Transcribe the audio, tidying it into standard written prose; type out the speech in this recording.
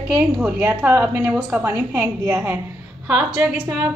के धो लिया था, अब मैंने वो उसका पानी फेंक दिया है। हाफ जग इसमें मैं